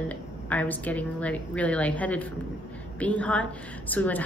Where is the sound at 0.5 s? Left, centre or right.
Centre.